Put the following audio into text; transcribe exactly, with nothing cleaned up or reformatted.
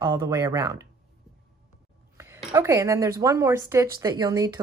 all the way around. Okay, and then there's one more stitch that you'll need to